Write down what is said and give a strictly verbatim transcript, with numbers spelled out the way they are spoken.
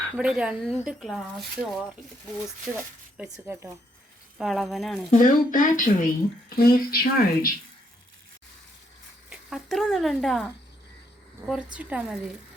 ഇവിടെ രണ്ട് glass or boost വെച്ച് കേട്ടോ, വളവനാണ്. Low battery, please charge. അത്ര ഒന്നും ഇടണ്ട, കുറച്ചിട്ടാ മതി.